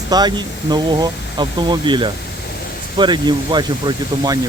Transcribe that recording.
Стані нового автомобіля. Спереді ми бачимо протитуманні.